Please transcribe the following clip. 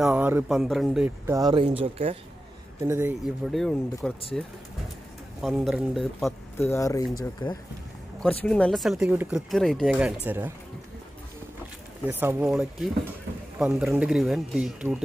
6, 12, 8 ആ റേഞ്ചൊക്കെ. പിന്നെ ദേ ഇവിടെയുണ്ട് കുറച്ച് 12, 10 ആ റേഞ്ചൊക്കെ. കുറച്ചും കൂടി നല്ല സ്ഥലത്തേക്ക് പോയിട്ട് കൃത്യ റേറ്റ് ഞാൻ കാണിച്ചു തരാം. സവോളയ്ക്ക് 12 ഗ്രിവൻ, ബീട്രൂട്ട്.